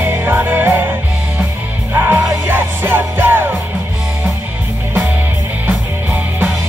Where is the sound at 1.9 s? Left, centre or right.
Right.